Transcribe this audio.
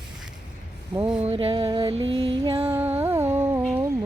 મોરલિયા.